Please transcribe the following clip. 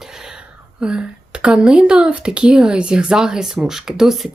Тканина в такі зігзаги смужки. Досить.